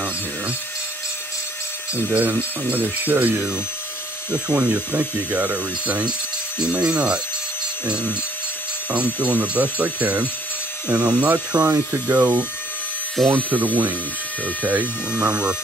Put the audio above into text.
Here. And then I'm going to show you, just when you think you got everything, you may not. And I'm doing the best I can, and I'm not trying to go onto the wings, okay? Remember,